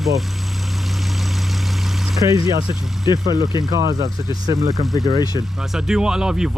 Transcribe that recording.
It's crazy how such different looking cars have such a similar configuration. Right, so I do want a lot of you